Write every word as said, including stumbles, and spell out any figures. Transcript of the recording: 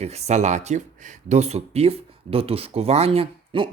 Салатів, до супів, до тушкування. Ну,